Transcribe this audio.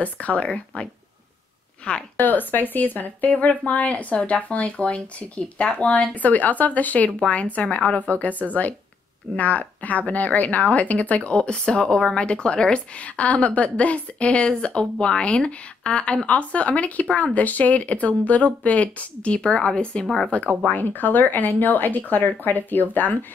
This color, like, hi. So Spicy has been a favorite of mine, so definitely going to keep that one. So we also have the shade Wine. Sorry, my autofocus is like not having it right now. I think it's like so over my declutters. But this is a wine. I'm going to keep around this shade. It's a little bit deeper, obviously more of like a wine color. And I know I decluttered quite a few of them.